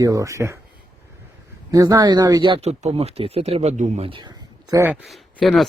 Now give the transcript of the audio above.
Ще. Не знаю навіть, як тут допомогти. Це треба думати. Це на